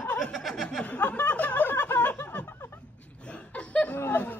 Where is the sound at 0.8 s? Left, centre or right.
Left.